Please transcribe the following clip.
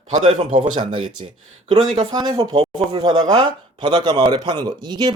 바다에선 버섯이 안 나겠지. 그러니까 산에서 버섯을 사다가 바닷가 마을에 파는 거. 이게